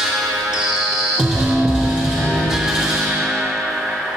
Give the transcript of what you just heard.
(no speech)